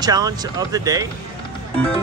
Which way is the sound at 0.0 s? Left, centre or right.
Centre.